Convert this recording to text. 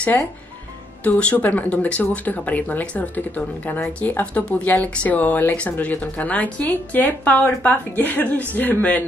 Του Superman, εν τω μεταξύ εγώ αυτό είχα πάρει για τον Αλέξανδρο, αυτό και τον Κανάκι. Αυτό που διάλεξε ο Αλέξανδρος για τον Κανάκι και Powerpuff Girls για εμένα.